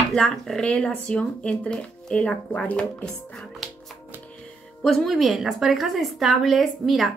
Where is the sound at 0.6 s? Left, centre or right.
Left.